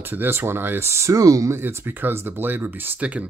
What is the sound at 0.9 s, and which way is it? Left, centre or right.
Speech, right.